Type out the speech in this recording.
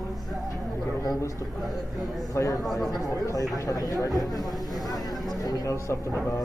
You get a whole list of player valuables that play the tournaments regularly. So we know something about.